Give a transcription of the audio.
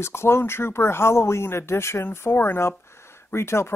Clone Trooper Halloween Edition, 4 and up, retail